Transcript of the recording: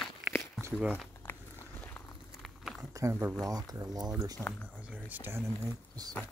To a kind of a rock or a log or something that was there. He's standing right just there.